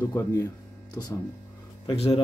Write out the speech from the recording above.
Dokładnie to samo. Także.